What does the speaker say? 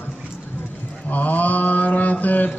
Ora te.